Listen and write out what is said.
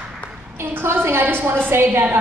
In closing, I just want to say that.